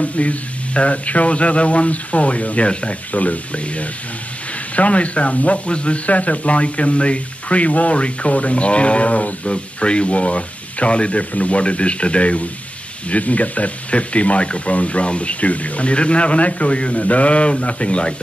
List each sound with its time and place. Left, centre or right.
0.0 s speech: left